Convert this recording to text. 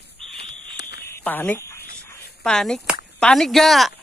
Panik, panik, panik gak?